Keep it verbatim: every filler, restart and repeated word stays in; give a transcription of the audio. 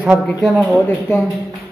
साथ किचन है, वो देखते हैं।